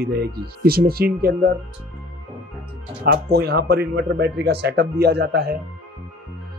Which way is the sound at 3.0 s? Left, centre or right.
Right.